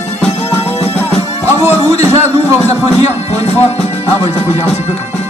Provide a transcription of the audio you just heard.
Bravo à vous déjà, nous on va vous applaudir pour une fois. Ah, on va les applaudir un petit peu.